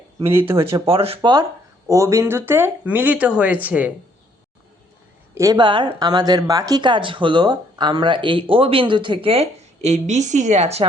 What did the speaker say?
মিলিত হয়েছে, পরস্পর ও বিন্দুতে মিলিত হয়েছে। এবার আমাদের বাকি কাজ হলো আমরা এই ও বিন্দু থেকে এই বিসি যে আছে।